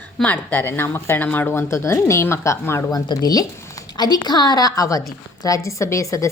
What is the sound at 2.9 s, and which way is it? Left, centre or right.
A woman's voice, left.